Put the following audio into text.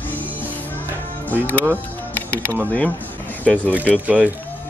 These guys, see some of them. Those are the goods, eh?